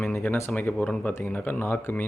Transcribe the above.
இன்றைக்கி என்ன சமைக்க போகிறோன்னு பார்த்தீங்கன்னாக்கா நாக்கு மீன்.